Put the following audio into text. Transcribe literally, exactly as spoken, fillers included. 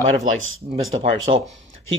Might have like missed a part. So he.